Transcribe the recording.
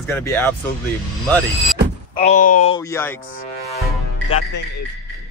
It's gonna be absolutely muddy. Oh, yikes. That thing is